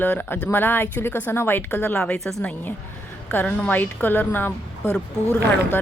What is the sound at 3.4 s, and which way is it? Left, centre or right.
Speech, left.